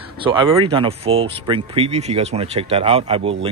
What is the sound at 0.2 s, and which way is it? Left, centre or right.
Speech, centre.